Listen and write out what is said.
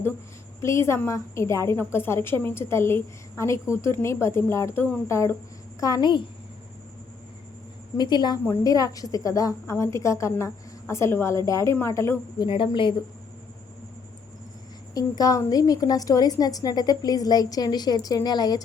Please అమ్మా, ఈ డాడీని ఒక్కసారి క్షమించు తల్లి అని కూతుర్ని బతిమలాడుతూ ఉంటాడు. కానీ మిథిల మొండి రాక్షసి కదా అవంతిక కన్నా, అసలు వాళ్ళ డాడీ మాటలు వినడం లేదు. ఇంకా ఉంది. మీకు నా స్టోరీస్ నచ్చినట్టయితే ప్లీజ్ లైక్ చేయండి, షేర్ చేయండి, అలాగే.